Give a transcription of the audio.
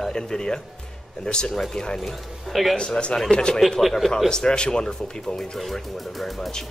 NVIDIA, and they're sitting right behind me. Hi guys. So that's not intentionally a plug, I promise. They're actually wonderful people, and we enjoy working with them very much.